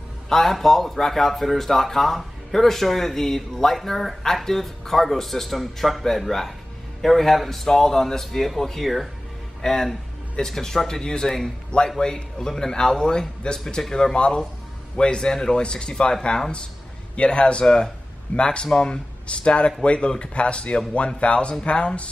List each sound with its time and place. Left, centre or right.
0.3 s speech: centre; by 22.1 s left